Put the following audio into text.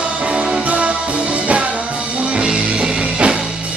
Knows that I'm weak.